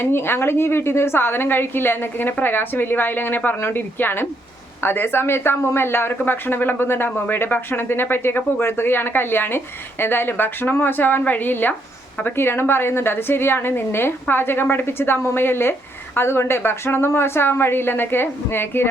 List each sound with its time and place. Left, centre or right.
0.0 s speech: left